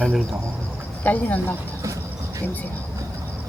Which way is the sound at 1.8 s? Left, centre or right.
Right.